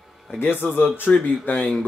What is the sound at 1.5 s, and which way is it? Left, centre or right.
Speech, left.